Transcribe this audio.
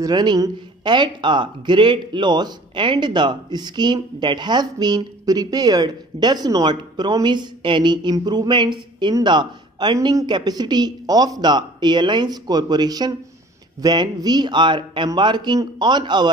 Running at a great loss and the scheme that has been prepared does not promise any improvements in the earning capacity of the Airlines Corporation. When we are embarking on our